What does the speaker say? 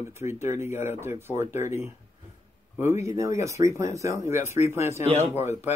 At 3:30, got out there at 4:30. What did we get down? We got 3 plants down. We got 3 plants down so far. The